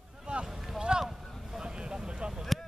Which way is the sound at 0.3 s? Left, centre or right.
Right.